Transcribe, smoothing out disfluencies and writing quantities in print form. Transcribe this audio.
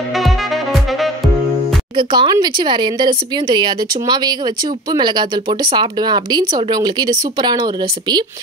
எனக்கு கார்ன் வச்சு வேறு எந்த ரெசிபியும் தெரியாது, சும்மா வேக வச்சு உப்பு மிளகாத்தூள் போட்டு சாப்பிடுவேன் அப்படின்னு சொல்கிறவங்களுக்கு இது சூப்பரான ஒரு ரெசிபி.